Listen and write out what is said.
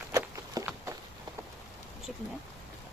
Bu şekilde.